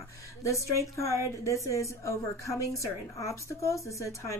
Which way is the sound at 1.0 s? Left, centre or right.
Left.